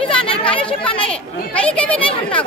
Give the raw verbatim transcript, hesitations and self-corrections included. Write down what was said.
नहीं, कहीं छिपा नहीं, कहीं के भी नहीं हमना।